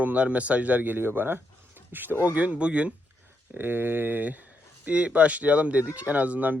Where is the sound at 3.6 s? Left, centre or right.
Right.